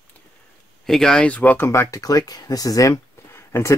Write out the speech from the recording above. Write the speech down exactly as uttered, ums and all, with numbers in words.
Hey guys, welcome back to Click. This is Im, and today